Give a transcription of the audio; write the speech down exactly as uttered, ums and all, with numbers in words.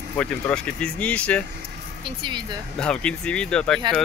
Потім трошки пізніше. В кінці відео. Да, в кінці відео так.